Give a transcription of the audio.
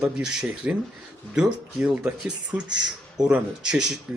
Bir şehrin 4 yıldaki suç oranı çeşitli.